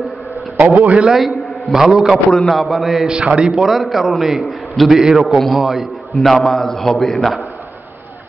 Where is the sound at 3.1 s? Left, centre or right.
Centre.